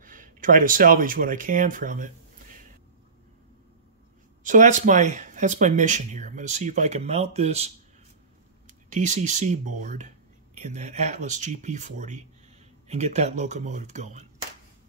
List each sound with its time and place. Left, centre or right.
0.0 s speech: right
4.4 s speech: right